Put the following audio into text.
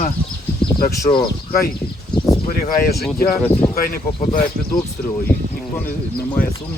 Так що хай зберігає життя, хай не попадає під обстріли, і ніхто не має сумніву.